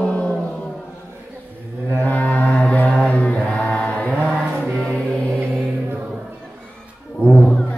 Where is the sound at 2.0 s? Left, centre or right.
Left.